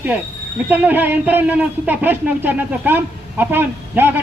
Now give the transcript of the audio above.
आहे. मित्रांनो, ह्या यंत्रणांना सुद्धा प्रश्न विचारण्याचं काम आपण ह्या.